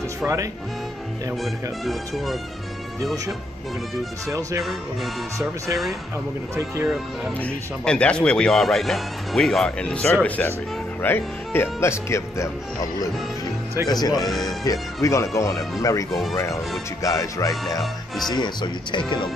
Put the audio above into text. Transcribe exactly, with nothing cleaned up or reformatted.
This Friday, and we're gonna kind of do a tour of the dealership. We're gonna do the sales area, we're gonna do the service area, and we're gonna take care of having you meet some of our And that's where we are right now. We are in the service, service area, right? Here, let's give them a little view. Let's Take a look. Here, we're gonna go on a merry-go-round with you guys right now. You see, and so you're taking a